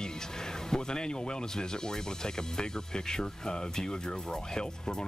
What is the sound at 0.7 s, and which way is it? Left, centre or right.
Speech, left.